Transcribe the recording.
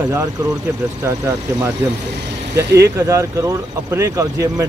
1000 करोड़ के भ्रष्टाचार के माध्यम से या 1000 करोड़ अपने जेब में।